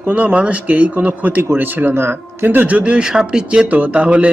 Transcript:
কোনো মানুষকেই কোনো ক্ষতি করেছিল না। কিন্তু যদি ওই সাপটি চেত তাহলে